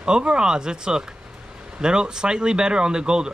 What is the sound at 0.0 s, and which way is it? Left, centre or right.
Speech, right.